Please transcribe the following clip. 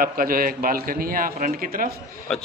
आपका जो है एक बालकनी है फ्रंट की तरफ।